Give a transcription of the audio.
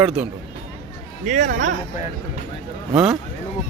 అడుగుతుండ్రు? ఆ?